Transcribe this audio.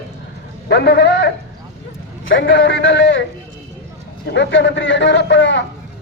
ಬಂಧುಗಳೇ, ಬೆಂಗಳೂರಿನಲ್ಲಿ ಮುಖ್ಯಮಂತ್ರಿ ಯಡಿಯೂರಪ್ಪನ.